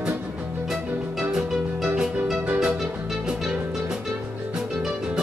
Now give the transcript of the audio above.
(no speech)